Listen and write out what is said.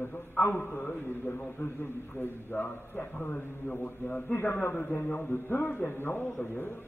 À Auteuil, il est également deuxième du prix Elisa, 88 000 euros de gain, déjà mère de gagnant, de deux gagnants d'ailleurs.